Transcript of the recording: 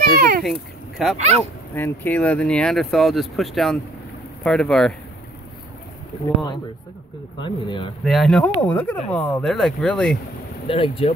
There's a pink cup. Oh, and Kayla the Neanderthal just pushed down part of our wall. Climbers. Look how good at climbing they are. Yeah, I know. Look at them all. They're like really... They're like.